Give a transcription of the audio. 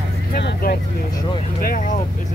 קען איך דארט נישט. די האלב איז.